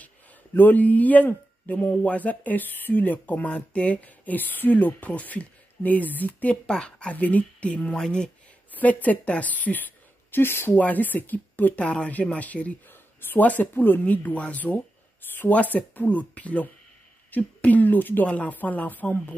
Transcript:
Le lien de mon WhatsApp est sur les commentaires et sur le profil. N'hésitez pas à venir témoigner. Faites cette astuce. Tu choisis ce qui peut t'arranger, ma chérie. Soit c'est pour le nid d'oiseau, soit c'est pour le pilon. Tu piles l'eau, tu donnes à l'enfant, l'enfant boit.